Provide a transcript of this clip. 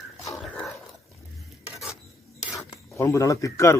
குழம்பு நல்லா திக்காக இருக்கும்.